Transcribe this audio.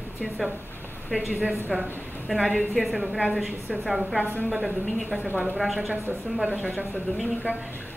Țin să precizez că în agenție se lucrează și s-a lucrat sâmbătă, duminică, se va lucra și această sâmbătă și această duminică.